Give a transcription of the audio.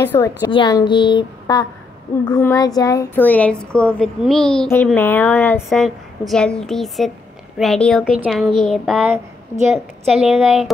सोचा जहांगीर पार्क घूमा जाए, so let's go with me। फिर मैं और हसन जल्दी से रेडी होके जहांगीर पार्क चले गए।